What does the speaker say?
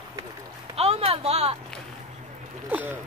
Oh my lord.